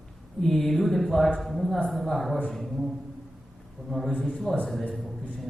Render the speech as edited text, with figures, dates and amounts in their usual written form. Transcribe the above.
І люди плачуть, ну, у нас нема грошей, ну, воно розійшлося десь по кишенях.